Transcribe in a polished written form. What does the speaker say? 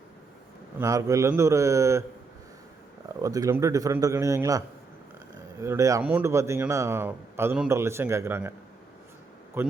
நாகர்கோயிலேருந்து ஒரு 10 kilometre different இருக்குன்னு வைங்களேன். இதனுடைய அமௌண்ட்டு பார்த்தீங்கன்னா 11.5 லட்சம் கேட்குறாங்க. கொஞ்சம்.